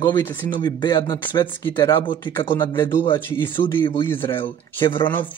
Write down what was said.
Неговите синови беа над светските работи како надгледувачи и судии во Израел. Хевроновците.